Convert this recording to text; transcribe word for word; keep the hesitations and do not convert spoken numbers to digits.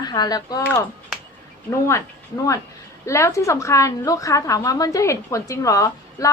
นะคะ แล้วก็ นวดนวด แล้วที่สำคัญลูกค้าถามว่ามันจะเห็นผลจริงเหรอ